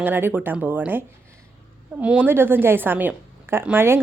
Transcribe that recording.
അംഗനവാടി കൂട്ടാൻ പോവുകയാണേ. 3:25 സമയം. മഴയും.